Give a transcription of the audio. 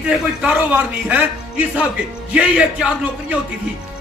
कोई कारोबार नहीं है इस हिसाब के। यही एक चार नौकरियां होती थी।